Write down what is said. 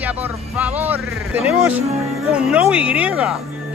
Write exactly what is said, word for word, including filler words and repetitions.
Por favor. Tenemos un no Y.